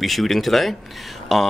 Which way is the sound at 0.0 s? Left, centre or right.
Centre.